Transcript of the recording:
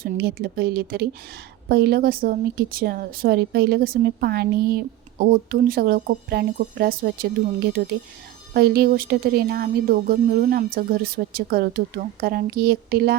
घेतलं पहिले तरी. पहिलं कसं मी पहिलं कसं मी पाणी ओतून सगळं कोपरा आणि कोपरा स्वच्छ धुवून घेत होते. पहिली गोष्ट तरी ना, आम्ही दोघं मिळून आमचं घर स्वच्छ करत होतो, कारण की एकटीला.